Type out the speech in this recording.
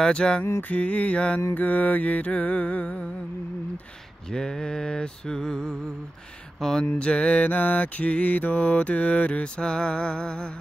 가장 귀한 그 이름 예수, 언제나 기도 들으사.